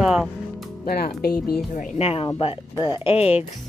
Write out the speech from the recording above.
Well, they're not babies right now, but the eggs.